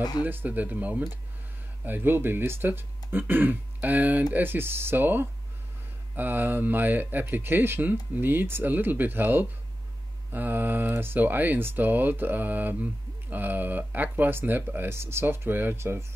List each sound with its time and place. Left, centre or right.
0.2 s speech: right